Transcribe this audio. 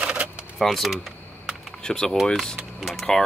Found some Chips Ahoy's in my car.